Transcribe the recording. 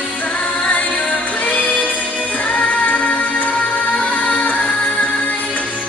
Find your wings, fly.